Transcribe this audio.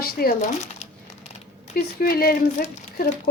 Başlayalım. Bisküvilerimizi kırıp